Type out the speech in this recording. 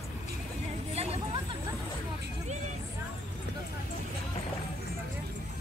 Ya yapamazsam zaten şunu atacağım.